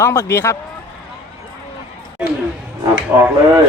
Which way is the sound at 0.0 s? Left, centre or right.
Left.